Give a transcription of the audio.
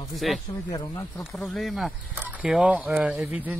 Vi faccio vedere un altro problema che ho evidenziato.